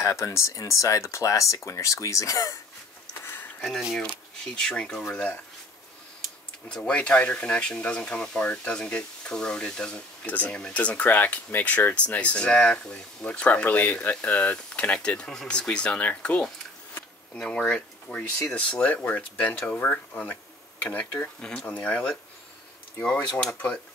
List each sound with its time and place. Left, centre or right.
0.0 s speech: left
4.6 s speech: centre
6.7 s speech: centre